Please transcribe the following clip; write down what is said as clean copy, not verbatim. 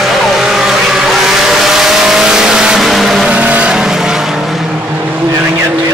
And again,